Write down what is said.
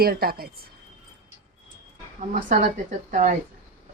तेल टाकायचं. हा मसाला त्याच्यात तळायचा.